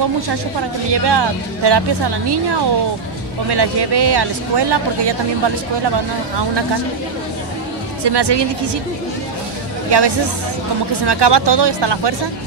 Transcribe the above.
Un muchacho para que me lleve a terapias a la niña o me la lleve a la escuela, porque ella también va a la escuela, van a una casa. Se me hace bien difícil y a veces como que se me acaba todo, hasta la fuerza.